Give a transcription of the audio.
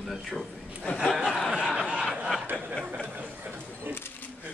That trophy.